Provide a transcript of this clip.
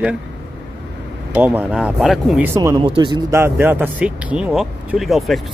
Ó, mano, ah, para com isso, mano. O motorzinho dela tá sequinho, ó. Deixa eu ligar o flash pra